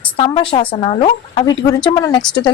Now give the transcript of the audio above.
స్తంభ శాసనాలు. వీటి గురించి మనం నెక్స్ట్.